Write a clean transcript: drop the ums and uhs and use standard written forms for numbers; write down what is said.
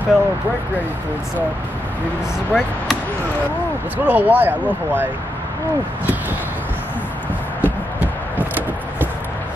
Or break or anything, so maybe this is a break. Let's go to Hawaii. I love Hawaii.